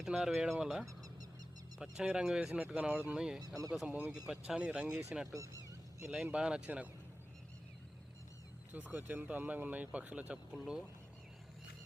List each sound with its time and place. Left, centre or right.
0.0 s speech: centre
0.9 s a sound: right
1.8 s speech: centre
2.6 s speech: centre
3.4 s speech: right
4.3 s speech: centre
5.3 s honk: right
6.3 s speech: centre
8.7 s speech: right
10.5 s speech: centre